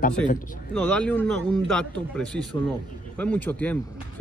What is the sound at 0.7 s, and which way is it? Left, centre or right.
Speech, centre.